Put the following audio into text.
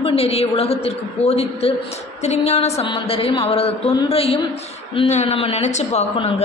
நெறியை உலகத்திற்கு போதித்து திருஞான சம்பந்தரையும் அவரது தொன்றையும் நம்ம நினச்சி பார்க்கணுங்க.